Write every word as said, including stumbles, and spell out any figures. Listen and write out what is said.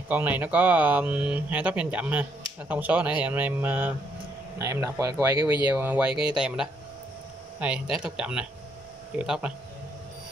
Con này nó có um, hai tốc nhanh chậm ha. Thông số nãy thì anh em nãy em đọc rồi quay cái video quay cái tem đó. Đây test tốc chậm nè, chiều tốc nè.